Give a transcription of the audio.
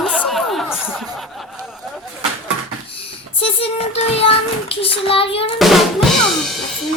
Sesini duyan kişiler yorum yapmayı unutmasın.